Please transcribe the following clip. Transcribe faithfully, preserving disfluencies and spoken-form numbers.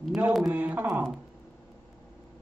No, man, come on.